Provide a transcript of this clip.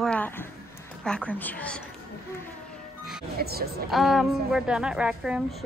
We're at Rack Room Shoes. It's just like we're done at Rack Room.